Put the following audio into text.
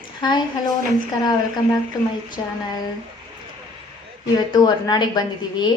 Hi, hello, ನಮಸ್ಕಾರ. Welcome back to my channel. ಇವತ್ತು ಹೊರ್ನಾಡಿಗೆ ಬಂದಿದ್ದೀವಿ.